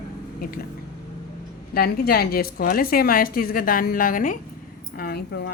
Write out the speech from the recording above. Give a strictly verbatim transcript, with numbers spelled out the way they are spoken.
ఇట్లా దానికి జాయిన్ చేసుకోవాలి. సేమ్ యాస్టీజ్గా దానిలాగానే ఇప్పుడు.